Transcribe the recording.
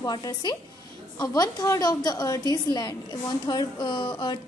Water से। और 1/3 of the earth is land, 1/3 earth.